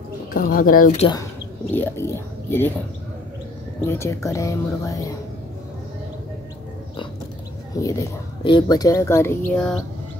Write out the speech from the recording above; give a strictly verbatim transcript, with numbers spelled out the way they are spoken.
कहाँ भाग रहा है, रुक जा। ये आ गया, ये देखें, ये चेक करें, मुर्गा है। ये देखें, एक बचा है, कहाँ रही है।